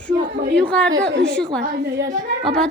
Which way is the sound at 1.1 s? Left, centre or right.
Right.